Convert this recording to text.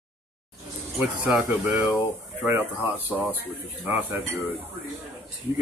Went to Taco Bell, tried out the hot sauce, which is not that good. You